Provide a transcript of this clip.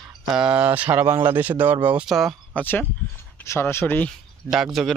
সারা বাংলাদেশে দেওয়ার ব্যবস্থা আছে সরাসরি ডাকযোগের।